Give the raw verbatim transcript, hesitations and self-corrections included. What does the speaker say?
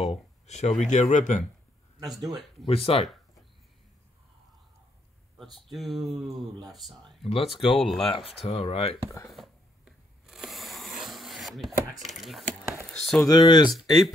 Shall we get ripping? Let's do it. Which side? Let's do left side. Let's go left. All right. How many packs? How many cards? So there is eight.